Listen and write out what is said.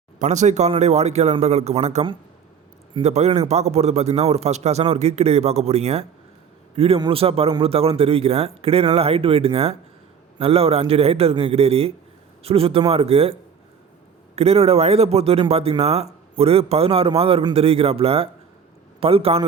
பனசை கால்நடை வாடிக்கையாளர் நண்பர்களுக்கு வணக்கம். இந்த பகுதியில் நீங்கள் பார்க்க போகிறது பார்த்தீங்கன்னா ஒரு ஃபஸ்ட் கிளாஸான ஒரு கிர் கிடேரி பார்க்க போகிறீங்க. வீடியோ முழுசாக பாருங்கள், முழு தகவலும் தெரிவிக்கிறேன். கிடேரி நல்லா ஹைட் வெயிட்டுங்க. நல்லா ஒரு 5 அடி ஹைட்டில் இருக்குங்க கிடேரி. சுழி சுத்தமாக இருக்குது. கிடேரியோட வயதை பொறுத்தவரையும் பார்த்தீங்கன்னா ஒரு 16 மாதம் இருக்குன்னு தெரிவிக்கிறாப்புல. பல் காணல.